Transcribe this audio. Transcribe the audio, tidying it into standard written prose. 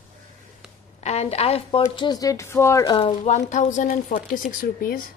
And I have purchased it for 1046 rupees.